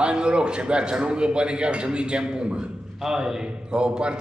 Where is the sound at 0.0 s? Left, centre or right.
Centre.